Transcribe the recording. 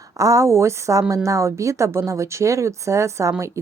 А ось саме на обід або на вечерю це саме.